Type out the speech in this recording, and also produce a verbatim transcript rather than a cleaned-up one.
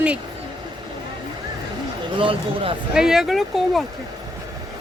এগুলো অল্প করে আছে। এই এগুলো কম আছে।